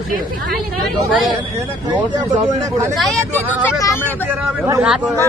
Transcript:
તમારે નોટિસ આપવી પડે. કઈ જ દીધું છે કાલની. રાતમાં.